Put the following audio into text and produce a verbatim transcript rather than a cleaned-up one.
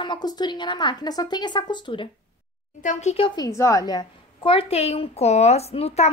Uma costurinha na máquina, só tem essa costura. Então, o que que eu fiz? Olha, cortei um cós no tamanho.